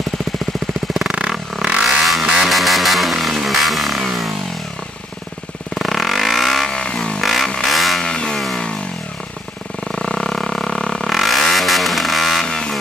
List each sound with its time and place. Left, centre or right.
1.1 s vehicle: centre
5.8 s vehicle: centre
6.8 s vehicle: centre
7.2 s vehicle: centre
8.0 s vehicle: centre
9.9 s vehicle: centre
12.4 s a sound: centre